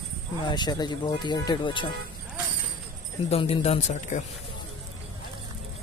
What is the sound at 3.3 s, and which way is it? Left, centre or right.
Speech, left.